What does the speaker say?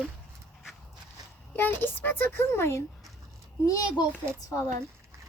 Yani isme takılmayın. Niye gofret falan.